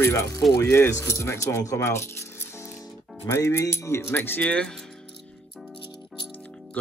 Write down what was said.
About 4 years, because the next one will come out maybe next year.